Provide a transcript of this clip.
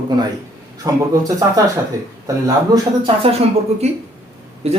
নাই, সম্পর্ক হচ্ছে চাচার সাথে। তাহলে লাবলুর সাথে চাচার সম্পর্ক কি? এই যে।